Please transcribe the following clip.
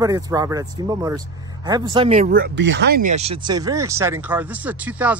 Everybody, it's Robert at Steamboat Motors. I have beside me, behind me, I should say, a very exciting car. This is a 2000.